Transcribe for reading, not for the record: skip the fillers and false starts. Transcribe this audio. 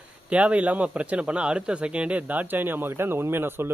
தேவையில்லாமல் பிரச்சனை பண்ண அடுத்த செகண்டே தாட்சாயணி அம்மா கிட்ட அந்த உண்மையை நான் சொல்லுவேன்.